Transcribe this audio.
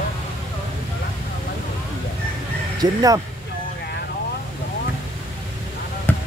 9-5.